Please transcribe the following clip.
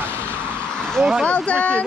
Well done.